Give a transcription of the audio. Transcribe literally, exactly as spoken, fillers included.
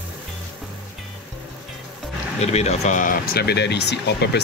A little bit of uh, Celebrity Daddy all-purpose.